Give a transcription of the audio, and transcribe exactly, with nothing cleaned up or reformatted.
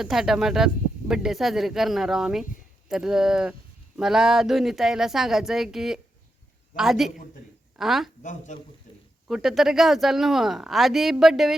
थाटामाटात बड्डे साजरे करणार आहोत आम्ही. तर अं, मला दोन्ही ताईला सांगायचं आहे की आधी आ कुठं तरी गाव चाल न हो, आधी बड्डे.